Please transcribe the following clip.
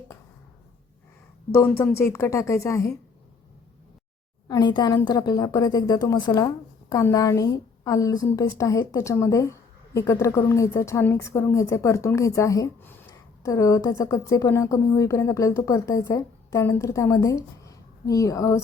2 चमचे इतकं टाकायचं आहे. आणि त्यानंतर आपल्याला परत एकदा तो मसाला, कांदा आणि आलं लसूण पेस्ट आहे त्याच्यामध्ये एकत्र करून घ्यायचा, छान मिक्स करून घ्यायचा आहे, परतून घ्यायचा आहे. तर त्याचा कच्चेपणा कमी होईपर्यंत आपल्याला तो परतायचा आहे. त्यानंतर त्यामध्ये मी